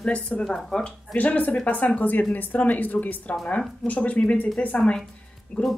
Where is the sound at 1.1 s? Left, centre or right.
Left.